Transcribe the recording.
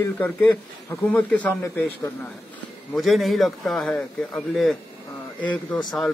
करके हुकूमत के सामने पेश करना है। मुझे नहीं लगता है कि अगले 1-2 साल।